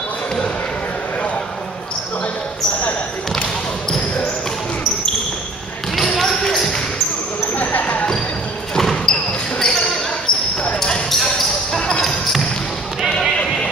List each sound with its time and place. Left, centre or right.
5.9 s basketball bounce: centre
7.5 s basketball bounce: left
8.7 s basketball bounce: centre